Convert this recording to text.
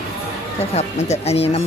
ใช่ครับ มันจะอันนี้น้ำ